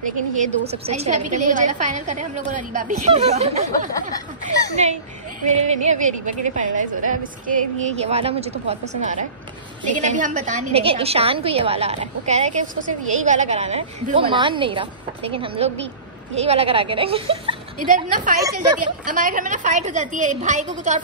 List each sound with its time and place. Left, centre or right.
0.0 s a woman's voice: right
4.1 s speech: centre
5.4 s a woman's voice: right